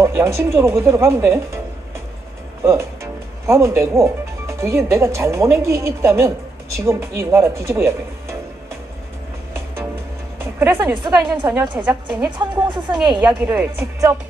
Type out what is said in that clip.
양심적으로 그대로 가면 돼. 가면 되고 그게 내가 잘못한 게 있다면 지금 이 나라 뒤집어야 돼. 그래서 뉴스가 있는 저녁 제작진이 천공 스승의 이야기를 직접